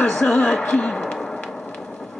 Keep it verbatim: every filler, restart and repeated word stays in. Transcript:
Казаки.